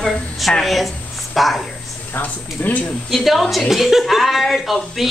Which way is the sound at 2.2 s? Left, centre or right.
Left.